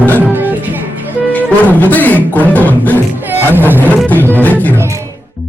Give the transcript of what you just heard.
ஒரு விதையை கொண்டு வந்து அந்த நிலத்தில் விதைக்கிறார்.